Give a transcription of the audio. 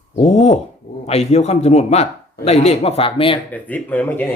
โอ้ ไปเที่ยวคำชะโนดมาได้เลขมาฝากแม่ 80มันไม่เขียน